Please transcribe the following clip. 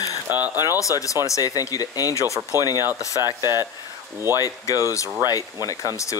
And also, I just want to say thank you to Angel for pointing out the fact that white goes right when it comes to